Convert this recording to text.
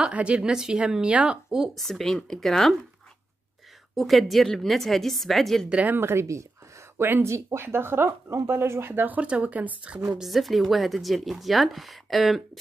هذه البنات فيها 170 غرام وكدير البنات هذه 7 ديال الدراهم مغربية. وعندي واحدة أخرى l'emballage واحد آخر تا هو كنستخدمو بزاف اللي هو هذا ديال ايديال.